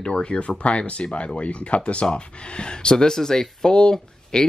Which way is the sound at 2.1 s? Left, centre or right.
Left.